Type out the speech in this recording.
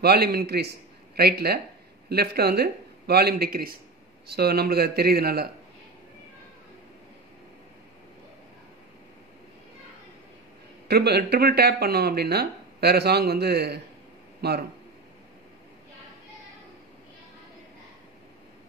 Volume increase ரைட்டில், லெஃப்ட்டில் வந்து volume degrees. So நம்மளுக்கு அது தெரியுது நல்லா. ட்ரிபிள் டேப் பண்ணோம் அப்படின்னா வேறு சாங் வந்து மாறும்.